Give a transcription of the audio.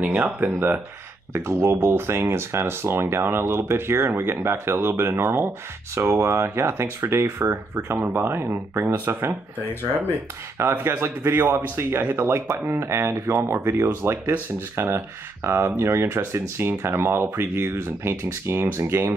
Up, and the global thing is kind of slowing down a little bit here, and we're getting back to a little bit of normal. So yeah, thanks for Dave for coming by and bringing the stuff in. Thanks for having me. If you guys like the video, obviously hit the like button, and if you want more videos like this and just kind of, you know, you're interested in seeing kind of model previews and painting schemes and games,